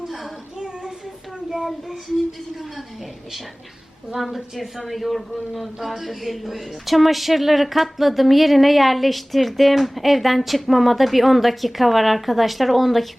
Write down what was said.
Yine sesim geldi. 신인 때 생각나네. Gelmiş anne. Uzandıkça insanın yorgunluğu daha da belli oluyor. Çamaşırları katladım, yerine yerleştirdim. Evden çıkmama da bir 10 dakika var arkadaşlar. 10 dakika.